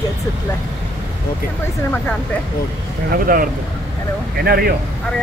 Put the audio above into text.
Gets it അല്ലേ? Okay. ഞാൻ പോയി സിനിമ കാണട്ടെ. ഓക്കെ. പ്രണവ് തകർത്തു. ഹലോ. എന്നെ അറിയോ? അറിയാം.